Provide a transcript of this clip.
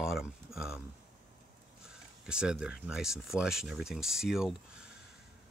Bottom. Like I said, they're nice and flush and everything's sealed.